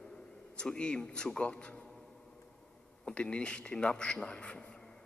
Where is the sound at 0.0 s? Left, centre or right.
Centre.